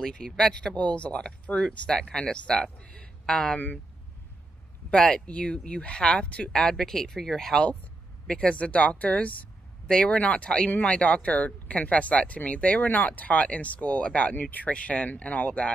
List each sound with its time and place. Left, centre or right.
0.0 s speech: centre
3.5 s speech: left
4.9 s speech: centre
8.3 s speech: left
9.8 s speech: centre